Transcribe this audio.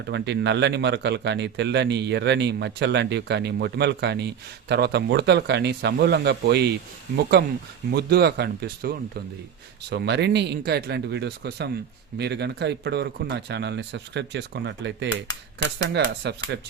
ఉన్నటువంటి నల్లని మరకలు కానీ, తెల్లని ఎర్రని మచ్చలు లాంటివి కానీ, మొటిమలు కానీ, తర్వాత ముడతలు కానీ సమూలంగా పోయి ముఖం ముద్దుగా కనిపిస్తూ ఉంటుంది. సో మరిన్ని ఇంకా ఇట్లాంటి వీడియోస్ కోసం మీరు కనుక ఇప్పటివరకు నా ఛానల్ని సబ్స్క్రైబ్ చేసుకున్నట్లయితే ఖచ్చితంగా సబ్స్క్రైబ్.